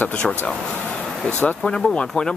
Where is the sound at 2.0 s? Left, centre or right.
Centre.